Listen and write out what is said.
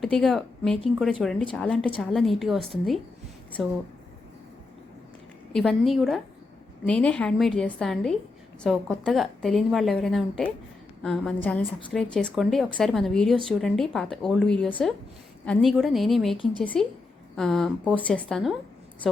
పూర్తిగా మేకింగ్ కూడా చూడండి, చాలా అంటే చాలా నీట్గా వస్తుంది. సో ఇవన్నీ కూడా నేనే హ్యాండ్మేడ్ చేస్తాను అండి. సో కొత్తగా తెలియని వాళ్ళు ఎవరైనా ఉంటే మన ఛానల్ సబ్స్క్రైబ్ చేసుకోండి. ఒకసారి మన వీడియోస్ చూడండి, పాత ఓల్డ్ వీడియోస్ అన్నీ కూడా నేనే మేకింగ్ చేసి పోస్ట్ చేస్తాను. సో.